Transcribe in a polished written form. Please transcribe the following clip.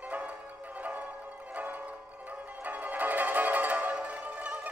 (no speech)